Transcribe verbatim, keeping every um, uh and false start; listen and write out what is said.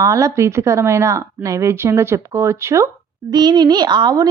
చాలా ప్రీతికరమైన నైవేద్యంగా చెప్పుకోవచ్చు. దీనిని ఆవు.